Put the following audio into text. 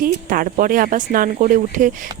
তারপরে আবার স্নান করে উঠে।